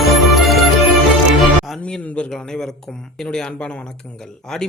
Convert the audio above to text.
ஆன்மீக நண்பர்கள் அனைவருக்கும் என்னுடைய அன்பான வணக்கங்கள். ஆடி